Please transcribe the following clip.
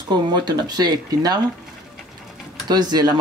Sikoyo moto na biso ya épinard, tozela.